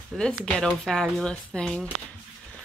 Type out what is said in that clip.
This ghetto fabulous thing.